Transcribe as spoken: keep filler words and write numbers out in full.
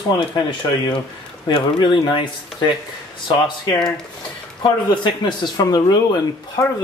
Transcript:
Just want to kind of show you, we have a really nice thick sauce here. Part of the thickness is from the roux, and part of the